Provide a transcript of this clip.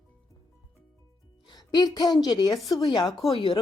Bir tencereye sıvı yağ koyuyorum.